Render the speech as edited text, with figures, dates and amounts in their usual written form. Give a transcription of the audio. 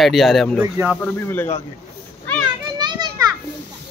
Side जा रहे हैं हम लोग। यहाँ पर भी मिलेगा आगे। नहीं मिलता।